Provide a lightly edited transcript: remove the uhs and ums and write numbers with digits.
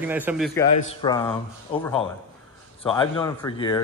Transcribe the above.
Recognize some of these guys from Overhaul'n. So I've known them for years.